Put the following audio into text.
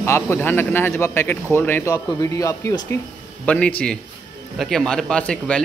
आपको ध्यान रखना है जब आप पैकेट खोल रहे हैं तो आपको वीडियो आपकी उसकी बननी चाहिए, ताकि हमारे पास एक वैलिड।